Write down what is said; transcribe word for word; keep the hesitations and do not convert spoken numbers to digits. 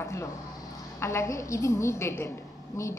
కథలో. అలాగే ఇది మీ డెడ్ ఎండ్, మీ.